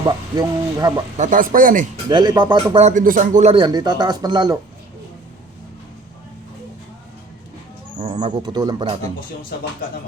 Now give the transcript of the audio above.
Yung haba. Tataas pa yan eh. Dahil ipapatong pa natin doon sa angular yan, di tataas pa lalo. Oo, mapuputulan pa natin. Tapos yung sa bangka naman.